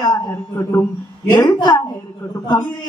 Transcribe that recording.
இருக்கட்டும், எழுத்தாக இருக்கட்டும், கவிதை.